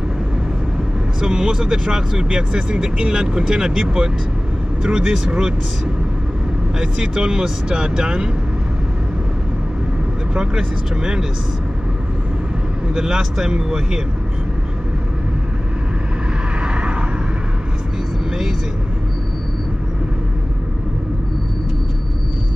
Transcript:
So most of the trucks will be accessing the inland container depot through this route. I see it's almost done. The progress is tremendous from the last time we were here. This is amazing.